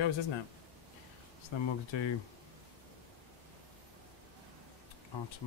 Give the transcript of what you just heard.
Goes, isn't it? So then we'll do our